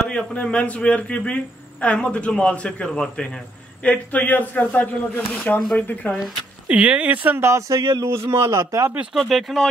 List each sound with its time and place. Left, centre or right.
0.0 s a man's voice: centre
6.1 s speech: centre
6.8 s speech: centre
7.4 s a man's voice: right
9.1 s speech: centre